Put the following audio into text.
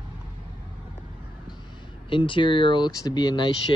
Interior looks to be in nice shape.